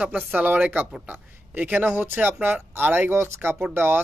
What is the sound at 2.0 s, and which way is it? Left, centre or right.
Speech, right.